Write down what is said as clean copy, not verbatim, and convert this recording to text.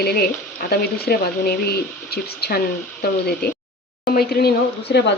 गेलेले. आता मी दुसऱ्या बाजूने बी चिप्स छान तळू देते. मैत्रिणीनो, दुसऱ्या बाजू.